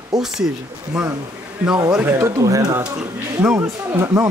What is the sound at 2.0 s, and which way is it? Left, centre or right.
Speech, right.